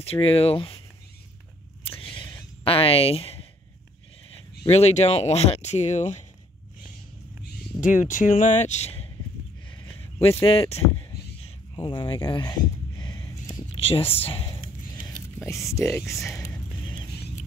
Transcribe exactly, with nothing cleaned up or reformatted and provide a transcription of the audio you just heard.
Through. I really don't want to do too much with it. Hold on, I gotta adjust my sticks.